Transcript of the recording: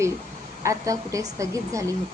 आता कुठे स्थगित झाली होती.